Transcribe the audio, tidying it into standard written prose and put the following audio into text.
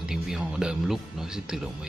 Tiếng Việt hoặc đợi một lúc nó sẽ tự động.